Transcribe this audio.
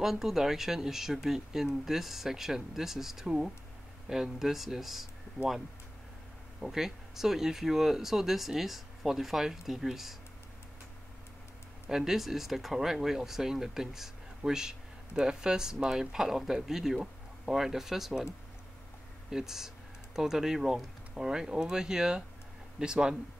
1, 2 direction, it should be in this section. This is 2 and this is 1. Okay, so if you were, so this is 45 degrees. And this is the correct way of saying the things, which the first, my part of that video, alright, the first one, it's totally wrong. Alright, over here, this one.